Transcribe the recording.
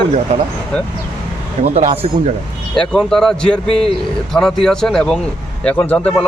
কোন জায়গা তারা? হ্যাঁ, এখন তারা আছে কোন জায়গায়? এখন তারা জিআরপি থানাতেই আছেন এবং এখন জানতে পারলাম।